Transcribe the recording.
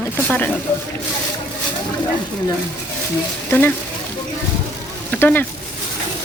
Ito para. Ito na. Ito na.